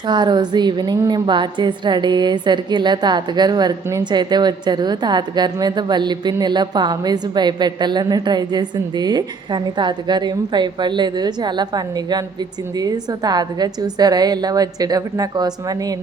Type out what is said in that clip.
So ఆ రోజు evening నేను బాగా చేసి రెడీ అయ్యేసరికి ఇలా తాతగారు వర్క్ నుంచి అయితే వచ్చారు. తాతగారి మీద బల్లి పిన్ని ఇలా పామేసి భయపెట్టాలని ట్రై చేసింది. కానీ తాతగారు ఏం భయపడలేదు. చాలా ఫన్నీగా అనిపించింది. సో తాతగారు చూసారా ఇలా వచ్చేటప్పుడు నా కోసమని.